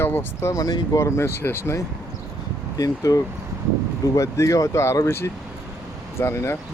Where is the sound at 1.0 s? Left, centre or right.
Left.